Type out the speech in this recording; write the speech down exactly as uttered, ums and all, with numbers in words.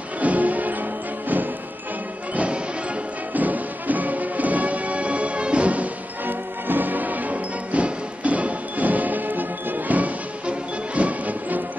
(no speech)